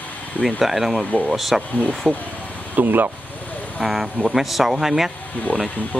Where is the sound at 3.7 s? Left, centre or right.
Centre.